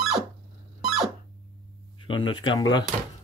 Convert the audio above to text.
It's gone nuts gambler.